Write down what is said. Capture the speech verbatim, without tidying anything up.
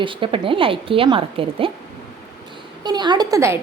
ഇഷ്ടപ്പെട്ടെങ്കിൽ ലൈക്ക് ചെയ്യാൻ മറക്കരുത്. ഇനി അടുത്തതായിട്ട്.